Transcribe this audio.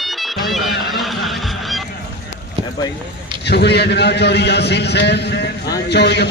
शुक्रिया जनाब चौधरी यासीन साहब, चौधरी।